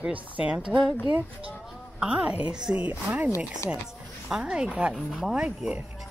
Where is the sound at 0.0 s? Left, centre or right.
Right.